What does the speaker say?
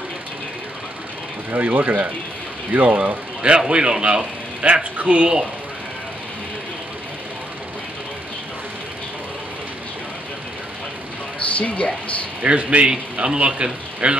What the hell are you looking at? You don't know. Yeah, we don't know. That's cool. Seagex. There's me. I'm looking. There's